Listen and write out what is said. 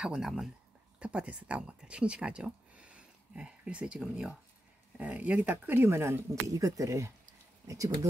하고 남은 텃밭에서 나온 것들 싱싱하죠. 예, 그래서 지금요, 여기다 끓이면은 이제 이것들을 집어넣어.